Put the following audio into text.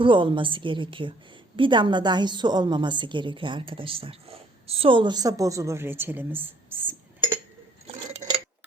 Kuru olması gerekiyor. Bir damla dahi su olmaması gerekiyor arkadaşlar. Su olursa bozulur reçelimiz.